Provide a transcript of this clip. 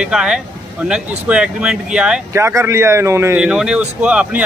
का है और न इसको एग्रीमेंट किया है। क्या कर लिया है इन्होंने? इन्होंने उसको अपनी।